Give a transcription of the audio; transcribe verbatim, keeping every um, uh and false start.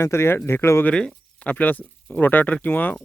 नंतर या ढेकळं वगैरे आपल्याला रोटावेटर किंवा.